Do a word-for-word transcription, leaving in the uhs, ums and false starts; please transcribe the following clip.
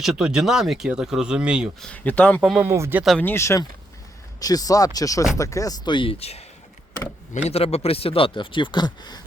Чи то динаміки, я так розумію. І там, по-моєму, где-то в ніші чи саб, чи щось таке стоїть. Мені треба присідати, автівка.